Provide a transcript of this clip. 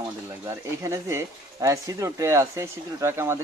আমাদের লাগবে। আর এইখানে যে ছিদ্রটা আছে, এই ছিদ্রটাকে আমাদের।